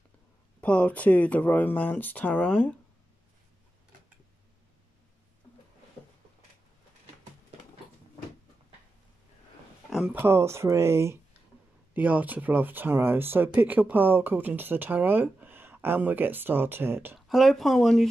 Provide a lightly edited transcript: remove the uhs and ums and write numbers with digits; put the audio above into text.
Pile 2, the Romance Tarot. And pile 3, the Art of Love Tarot. So pick your pile according to the tarot and we'll get started. Hello pile 1, you